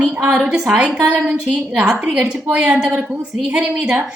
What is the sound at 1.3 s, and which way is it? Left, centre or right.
A woman's voice, centre.